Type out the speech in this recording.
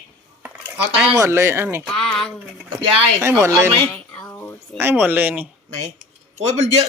ขอตัง ให้หมดเลยอันนี้ ตัง กับยาย ให้หมดเลย เอาไหม เอาสิ ให้หมดเลยนี่ ไหน โอ้ยมันเยอะ